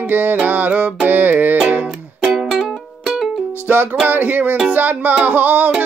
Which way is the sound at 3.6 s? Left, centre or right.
Right.